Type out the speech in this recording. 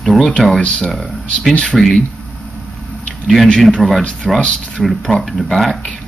The rotor spins freely. The engine provides thrust through the prop in the back.